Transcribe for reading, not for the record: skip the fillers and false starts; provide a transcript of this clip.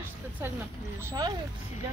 Специально приезжают, сидят.